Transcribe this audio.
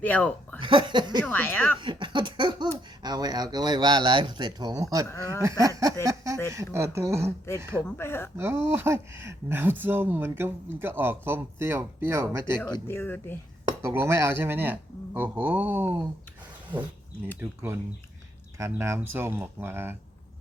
ปรี้ยว ไม่ไหวอ่ะ เอาเถอะเอาไม่เอาก็ไม่ว่าอะไรเสร็จผมหมด เออแต่เสร็จ เอาเถอะ เสร็จผมไปเถอะ โอ้ยน้ำส้มมันก็ออกส้มเปรี้ยวเปรี้ยวแม่เจกิน เปรี้ยวดิ ตกลงไม่เอาใช่ไหมเนี่ย โอ้โห นี่ทุกคนคั้นน้ำส้มออกมา